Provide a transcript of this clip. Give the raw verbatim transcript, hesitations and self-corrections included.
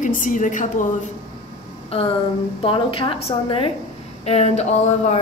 You can see the couple of um, bottle caps on there and all of our